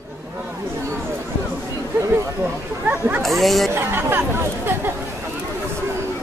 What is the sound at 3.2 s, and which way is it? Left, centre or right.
Speech, centre.